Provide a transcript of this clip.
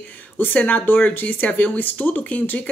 O senador disse haver um estudo que indica